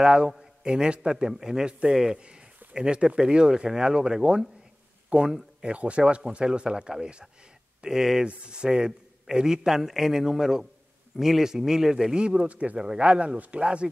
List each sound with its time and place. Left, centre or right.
0.0 s a man's voice: centre
12.7 s a man's voice: centre
13.0 s speech: right